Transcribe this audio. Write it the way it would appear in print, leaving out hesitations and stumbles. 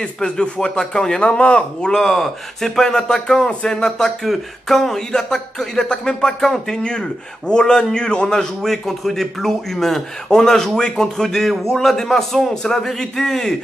Espèce de faux attaquant, il y en a marre, voilà. C'est pas un attaquant, c'est un attaque quand il attaque même pas quand, t'es nul. Voilà, nul, on a joué contre des plots humains. On a joué contre des, voilà, des maçons, c'est la vérité.